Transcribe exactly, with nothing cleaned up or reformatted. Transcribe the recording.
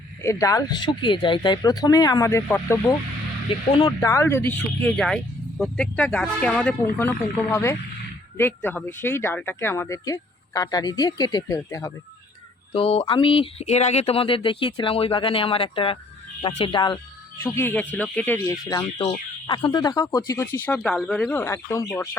এ ডাল শুকিয়ে যায়। তাই প্রথমে আমাদের কর্তব্য যে কোনো ডাল যদি শুকিয়ে যায়, প্রত্যেকটা গাছকে আমাদের পুঙ্খানুপুঙ্খভাবে দেখতে হবে, সেই ডালটাকে আমাদেরকে কাটারি দিয়ে কেটে ফেলতে হবে। তো আমি এর আগে তোমাদের দেখিয়েছিলাম ওই বাগানে আমার একটা গাছের ডাল শুকিয়ে গেছিলো, কেটে দিয়েছিলাম। তো এখন তো দেখো কচি কচি সব ডাল বেরোবে, একদম বর্ষা।